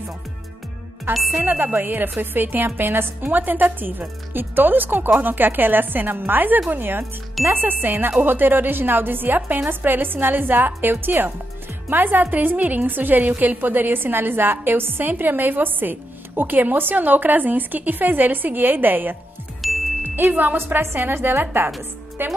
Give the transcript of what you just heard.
A cena da banheira foi feita em apenas uma tentativa, e todos concordam que aquela é a cena mais agoniante. Nessa cena, o roteiro original dizia apenas para ele sinalizar "Eu te amo". Mas a atriz Mirim sugeriu que ele poderia sinalizar "Eu sempre amei você", o que emocionou Krasinski e fez ele seguir a ideia. E vamos para as cenas deletadas. Temos